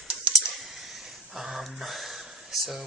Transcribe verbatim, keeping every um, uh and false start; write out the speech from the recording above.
Um, so.